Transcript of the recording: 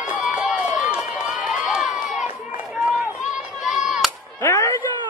There you go!